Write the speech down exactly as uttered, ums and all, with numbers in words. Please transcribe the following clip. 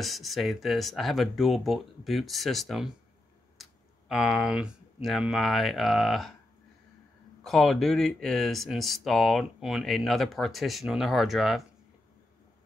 Say this, I have a dual boot system. Um, now my uh, Call of Duty is installed on another partition on the hard drive.